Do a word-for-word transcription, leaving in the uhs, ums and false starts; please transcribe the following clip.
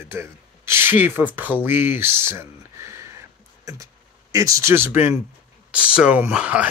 the chief of police, and it's just been so much.